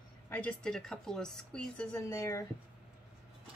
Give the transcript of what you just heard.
I just did a couple of squeezes in there.